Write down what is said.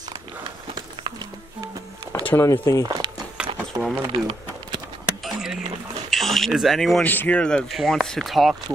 Turn on your thingy. That's what I'm going to do. Is anyone here that wants to talk to